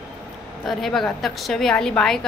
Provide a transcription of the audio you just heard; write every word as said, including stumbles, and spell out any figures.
तर हे बघा, तक्षवी आली बाय.